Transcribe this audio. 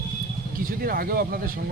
কিছুদিন আগেও আপনাদের।